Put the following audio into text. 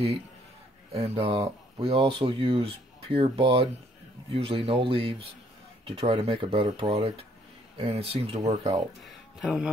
Heat. And we also use pure bud, usually no leaves, to try to make a better product, and it seems to work out. Tell them.